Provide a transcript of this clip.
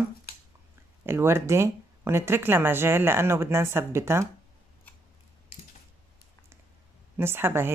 الوردة ونترك لها مجال لأنه بدنا نثبتها. نسحبها.